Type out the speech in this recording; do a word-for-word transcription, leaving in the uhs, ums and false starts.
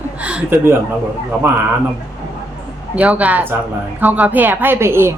มีแต่เรื่องเราเรามาหานำ เดี๋ยวก็ ซักหลาย เขาก็แพ้ไพ่ไปเอง